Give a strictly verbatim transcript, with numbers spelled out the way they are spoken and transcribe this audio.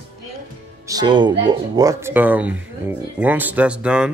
So what um once that's done.